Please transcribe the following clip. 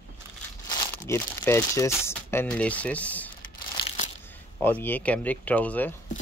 ये patches and laces और ये कैमरिक ट्राउज़र।